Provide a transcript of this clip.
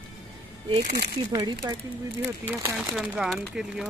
एक इसकी बड़ी पैकिंग भी होती है फ्रेंड्स, रमज़ान के लिए।